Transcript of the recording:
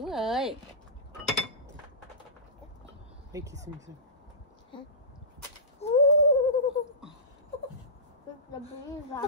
Ơi. Hey, kiss me. The bees.